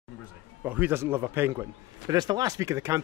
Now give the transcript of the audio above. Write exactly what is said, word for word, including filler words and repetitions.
Well, who doesn't love a penguin? But it's the last week of the campaign.